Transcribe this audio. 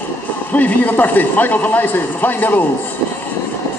2,84, Michael van Leijsen van de Flying Devils.